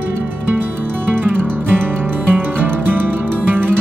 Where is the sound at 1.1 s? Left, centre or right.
Right.